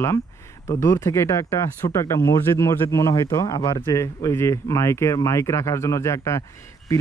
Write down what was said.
তো দূর থেকে এটা একটা ছোট একটা মসজিদ মনে হয়তো, আবার যে ওই যে মাইক রাখার জন্য যে একটা।